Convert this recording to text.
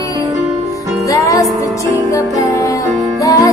That's the jingle bell.